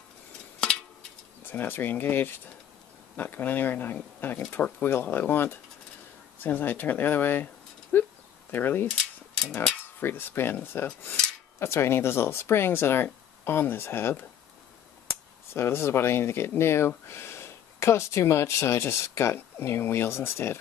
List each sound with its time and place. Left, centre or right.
1.4 s speech: left
4.5 s speech: left
4.8 s speech: left
9.4 s speech: centre
9.7 s speech: left
15.5 s speech: left